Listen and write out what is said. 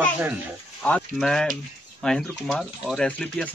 आज मैं महेंद्र कुमार और एसलीपीएस।